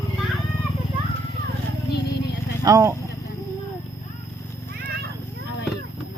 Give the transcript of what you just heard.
นี่นี่นี่ เอา เอาอะไรอีก